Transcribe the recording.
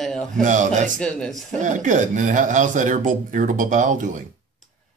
Now. No, Thank goodness. Yeah, good. And then how's that irritable bowel doing?